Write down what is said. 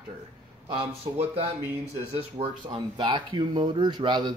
So what that means is this works on vacuum motors rather